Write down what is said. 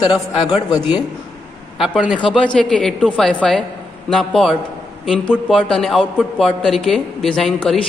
તરફ આગળ વધીએ. આપણને ખબર છે કે 8255ના port input port અને આઉટપુટ પોર્ટ તરીકે ડિઝાઇન કરી.